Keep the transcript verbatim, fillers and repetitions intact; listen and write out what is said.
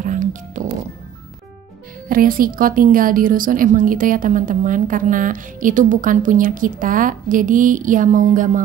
Gitu. Resiko tinggal di rusun emang gitu ya teman-teman, karena itu bukan punya kita, jadi ya mau nggak mau.